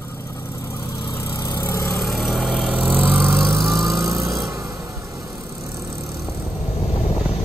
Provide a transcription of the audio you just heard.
(no speech)